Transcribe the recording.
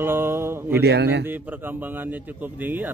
Kalau idealnya nanti perkembangannya cukup tinggi.